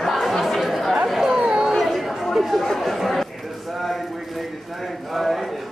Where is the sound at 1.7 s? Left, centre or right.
Centre.